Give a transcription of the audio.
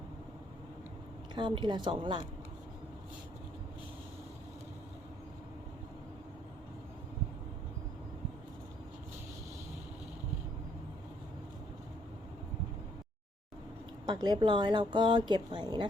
ข้ามทีละ2หลัก ปักเรียบร้อยเราก็เก็บไหมนะ